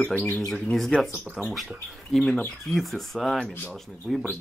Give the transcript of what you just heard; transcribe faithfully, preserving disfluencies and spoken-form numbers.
Они не загнездятся, потому что именно птицы сами должны выбрать.